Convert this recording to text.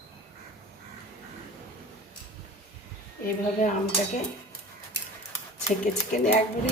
এইভাবে আমটাকে ছেঁকে ছেঁকে একবারে।